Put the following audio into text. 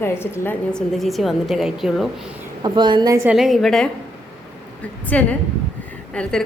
കഴിച്ചിട്ടില്ല. ഞാൻ സുന്ദ ചേച്ചി വന്നിട്ടേ കഴിക്കുള്ളൂ. അപ്പോൾ എന്താ വെച്ചാൽ ഇവിടെ അച്ഛന് നേരത്തെ ഒരു